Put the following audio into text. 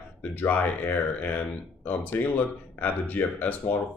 the dry air. And taking a look at the GFS model.